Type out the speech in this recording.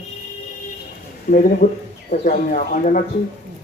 মেদিনীপুর, তাকে আমি আহ্বান জানাচ্ছি।